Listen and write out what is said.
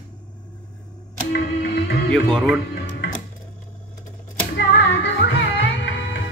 ये फॉरवर्ड।